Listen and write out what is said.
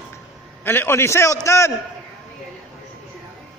El Oliseo tan.